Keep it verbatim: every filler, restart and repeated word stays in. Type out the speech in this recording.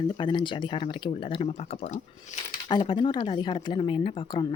பதினஞ்சு அதிகாரம் வரைக்கும் உள்ளதை நம்ம பார்க்க போகிறோம். அதில் பதினோராவது அதிகாரத்தில் நம்ம என்ன பார்க்குறோம்னா.